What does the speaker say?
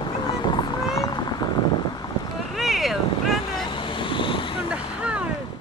Come on, smile. For real, from the heart.